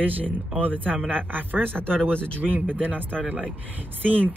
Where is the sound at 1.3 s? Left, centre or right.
Right.